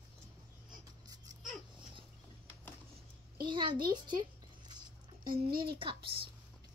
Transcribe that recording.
You can have these two in mini cups.